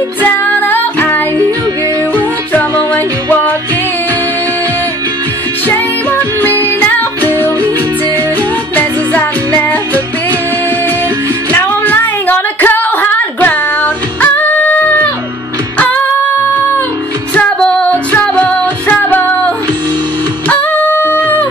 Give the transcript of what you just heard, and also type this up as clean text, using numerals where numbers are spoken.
Down, oh, I knew you were trouble when you walked in. Shame on me now, flew me to the places I've never been. Now I'm lying on a cold hard ground. Oh, oh, trouble, trouble, trouble. Oh.